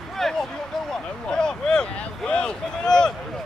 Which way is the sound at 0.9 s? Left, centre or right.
Centre.